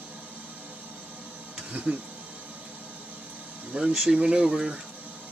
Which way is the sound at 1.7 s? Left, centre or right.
Right.